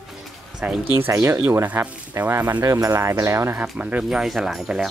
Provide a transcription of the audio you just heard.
ใส่จริงๆใส่เยอะอยู่นะครับ แต่ว่ามันเริ่มละลายไปแล้วนะครับ มันเริ่มย่อยสลายไปแล้ว